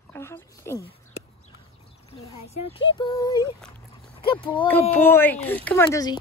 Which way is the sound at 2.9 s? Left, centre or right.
Centre.